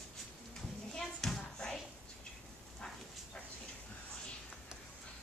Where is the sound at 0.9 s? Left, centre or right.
Centre.